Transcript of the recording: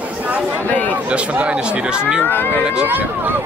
Nee. Dat is van Dynasty, dat is een nieuwe collectie, zeg maar.